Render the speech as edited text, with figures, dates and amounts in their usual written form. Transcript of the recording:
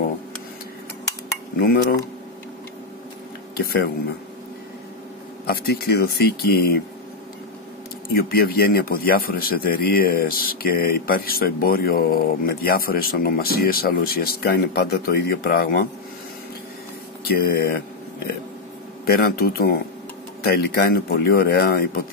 Νούμερο και φεύγουμε. Αυτή η κλειδοθήκη, η οποία βγαίνει από διάφορες εταιρείες και υπάρχει στο εμπόριο με διάφορες ονομασίες, αλλά ουσιαστικά είναι πάντα το ίδιο πράγμα και πέραν τούτο τα υλικά είναι πολύ ωραία.